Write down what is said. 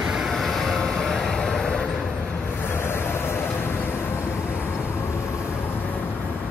(no speech)